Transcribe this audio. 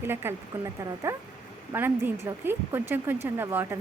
ఇలా కలుపుకున్న తర్వాత మనం దీంట్లోకి కొంచెం కొంచెంగా వాటర్.